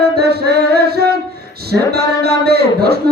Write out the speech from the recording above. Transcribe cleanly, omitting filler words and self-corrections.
দেশে এসে সেবার নামে।